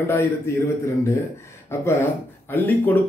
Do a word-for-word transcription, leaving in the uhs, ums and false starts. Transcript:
இரண்டாயிரத்தி இருபத்தி ரெண்டு. அப்போ அள்ளி கொடு.